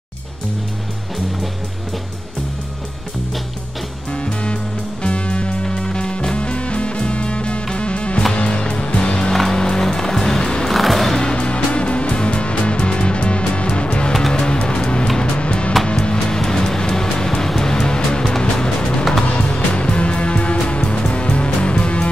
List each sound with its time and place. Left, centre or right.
4.1 s music: left
9.3 s music: centre
10.7 s music: centre
11.3 s music: left
15.9 s music: left